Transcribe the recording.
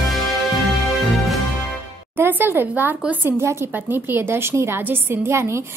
दरअसल रविवार को सिंधिया की पत्नी प्रियदर्शनी राजे सिंधिया ने